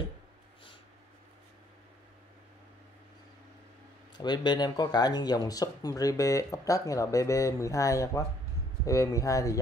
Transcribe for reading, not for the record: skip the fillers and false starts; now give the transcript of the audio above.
Bên em có cả những dòng sub RB ốc đắt như là BB12 nha các bác. BB12 thì.